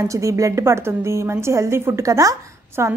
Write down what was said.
మంచిది, బ్లడ్ పడుతుంది, మంచి హెల్తీ ఫుడ్ కదా. సో.